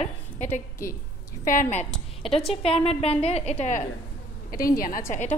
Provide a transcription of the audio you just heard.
এটা কি ফেয়ারম্যাট, এটা হচ্ছে ফেয়ারম্যাট ব্র্যান্ডের, এটা ইন্ডিয়ান। আচ্ছা, এটা।